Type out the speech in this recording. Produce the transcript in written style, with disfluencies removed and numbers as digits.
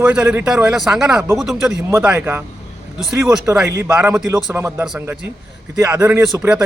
वय झाले रिटायर व्हायला, सांगा ना, बघू तुमच्यात हिंमत आहे का. दुसरी गोष्ट राहिली बारामती लोकसभा मतदारसंघाची, तिथे आदरणीय सुप्रिया.